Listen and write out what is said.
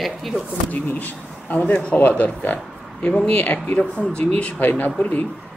একই রকম জিনিস আমাদের হওয়া দরকার, এবং এই একই রকম জিনিস হয় না বলেই।